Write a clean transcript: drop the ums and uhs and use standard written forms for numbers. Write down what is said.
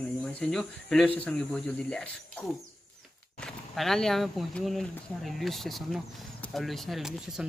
ଯିମା। ଯୋଉ ରେଲୱେ ଷ୍ଟେସନ୍‌କେ ବହୁତ ଜଲ୍ଦି, let's go. Finally ଆମେ ପହଞ୍ଚି ଗଲୁ ଲୋଇସିଂହା ରେଲୱେ ଷ୍ଟେସନ୍। ଆଉ ଲୋଇସିଂହା ରେଲୱେ ଷ୍ଟେସନ୍।